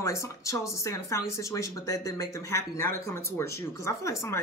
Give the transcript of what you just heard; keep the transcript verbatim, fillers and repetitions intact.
Like somebody chose to stay in a family situation, but that didn't make them happy. Now they're coming towards you. Because I feel like somebody